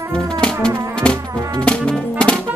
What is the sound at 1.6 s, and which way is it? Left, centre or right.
Brass instrument, centre.